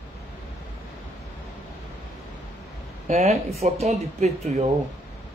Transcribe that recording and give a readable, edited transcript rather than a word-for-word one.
Eh, if you turn the page to your own.